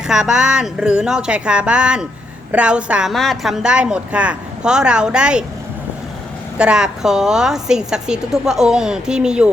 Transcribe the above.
คาบ้านหรือนอกชายคาบ้าน เราสามารถทำได้หมดค่ะ เพราะเราได้ กราบขอสิ่งศักดิ์สิทธิ์ทุกๆพระองค์ที่มีอยู่